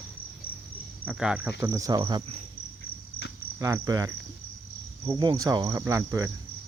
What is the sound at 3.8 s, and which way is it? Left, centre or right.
Cricket, right.